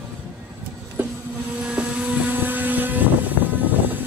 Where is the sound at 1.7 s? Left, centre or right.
Right.